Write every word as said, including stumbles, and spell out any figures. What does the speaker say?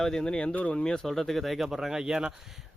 வந்து எந்த ஒரு உண்மையும் சொல்றதுக்கு தயக்கப்படுறாங்க. ஏன்னா